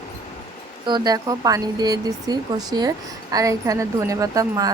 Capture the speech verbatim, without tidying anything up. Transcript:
তো দেখো পানি দিয়ে দিছি কষিয়ে, আর এখানে ধনেপাতা মাছ।